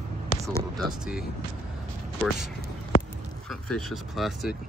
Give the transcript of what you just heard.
It's a little dusty. Of course, front fascia is plastic.